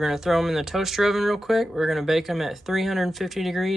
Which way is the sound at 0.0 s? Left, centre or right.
Centre.